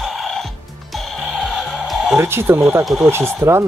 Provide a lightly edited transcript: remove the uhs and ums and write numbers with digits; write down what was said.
Рычит он вот так вот очень странно.